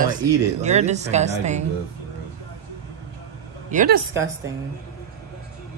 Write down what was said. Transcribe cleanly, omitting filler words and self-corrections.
Eat it. Like, You're disgusting. Good. You're disgusting.